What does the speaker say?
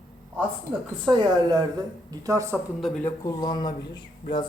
Aslında kısa yerlerde gitar sapında bile kullanılabilir. Biraz.